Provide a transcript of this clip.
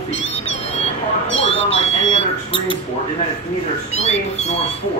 Parkour is unlike any other extreme sport in that it's neither extreme nor sport.